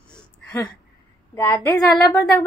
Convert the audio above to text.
ଗାଧେଇ ସାରିଲା ପରେ ତାକୁ।